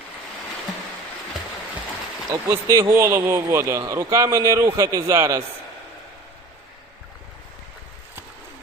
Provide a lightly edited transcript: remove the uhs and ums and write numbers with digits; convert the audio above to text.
Опусти голову у воду. Руками не рухати зараз.